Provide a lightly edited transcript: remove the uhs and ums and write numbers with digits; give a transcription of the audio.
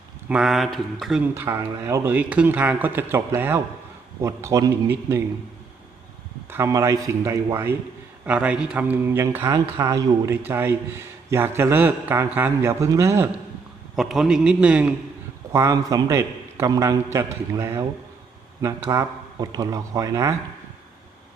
มาถึงครึ่งทางแล้วเหลืออีกครึ่งทางก็จะจบแล้ว อดทนอีกนิดหนึ่ง ทำอะไรสิ่งใดไว้ อะไรที่ทำยังค้างคาอยู่ในใจ อยากจะเลิกกลางคันอย่าเพิ่งเลิก อดทนอีกนิดนึง ความสำเร็จกำลังจะถึงแล้ว นะครับ อดทนรอคอยนะ